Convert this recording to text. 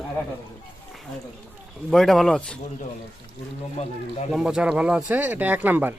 বডিটা ভালো আছে, বডিটা ভালো আছে, গরুর লম্বা দেখেন, লম্বা চড়া ভালো আছে। এটা এক নাম্বার।